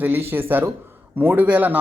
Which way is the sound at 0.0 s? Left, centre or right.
Right.